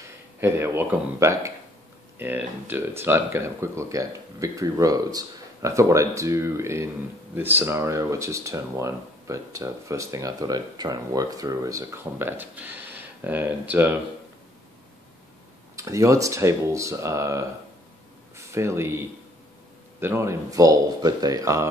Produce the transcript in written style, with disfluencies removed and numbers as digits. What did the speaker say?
Hey there, welcome back. And tonight I'm going to have a quick look at Victory Roads. And I thought what I'd do in this scenario, which is turn one, but the first thing I thought I'd try and work through is a combat. And the odds tables are fairly, they're not involved, but they are